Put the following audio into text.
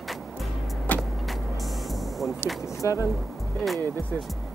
157. Okay, this is